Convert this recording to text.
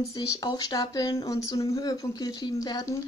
Sich aufstapeln und zu einem Höhepunkt getrieben werden.